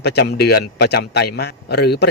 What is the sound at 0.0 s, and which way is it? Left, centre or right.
A man's voice, left.